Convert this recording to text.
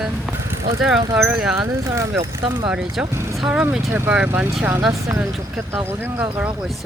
어제랑 다르게 아는 사람이 없단 말이죠. 사람이 제발 많지 않았으면 좋겠다고 생각을 하고 있습니다.